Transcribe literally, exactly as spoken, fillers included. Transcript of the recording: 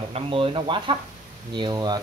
một năm mươi nó quá thấp, nhiều.